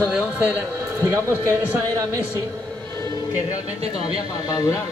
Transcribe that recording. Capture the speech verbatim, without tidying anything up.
De once, digamos que esa era Messi, que realmente todavía va, va a durar.